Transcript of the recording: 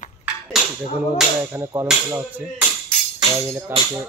দেখুন বন্ধুরা, এখানে কলম খোলা হচ্ছে। সবাই মিলে কালকে।